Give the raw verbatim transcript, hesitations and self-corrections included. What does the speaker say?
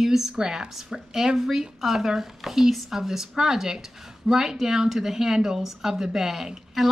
Use scraps for every other piece of this project, right down to the handles of the bag. And